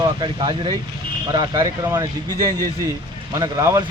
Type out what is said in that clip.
అక్కడికి హాజరై మరి ఆ కార్యక్రమాన్ని దిగ్విజయం చేసి మనకు రావాల్సిన.